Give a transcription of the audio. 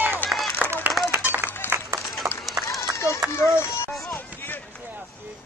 Go, Keto!